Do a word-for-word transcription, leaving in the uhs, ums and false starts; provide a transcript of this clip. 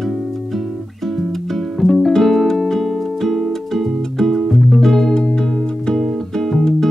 (no speech)